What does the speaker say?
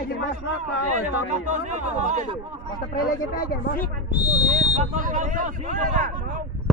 Mostra na cara, tá Mostra pra ele aí quem pega, mostra.